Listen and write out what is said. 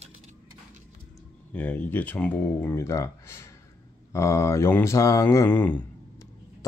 예, 이게 전부입니다. 영상은.